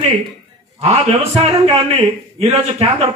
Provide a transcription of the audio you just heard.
ఆ వ్యవసాయ రంగాన్ని ఈరోజు కేంద్ర.